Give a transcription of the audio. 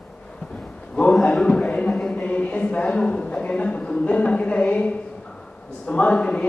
جم قالوا له كأنك انت إيه، الحزب قال له انت كأنك بتمضي لنا كده إيه استماره الايه.